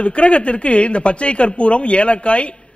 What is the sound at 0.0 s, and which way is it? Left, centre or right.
A man's voice, left.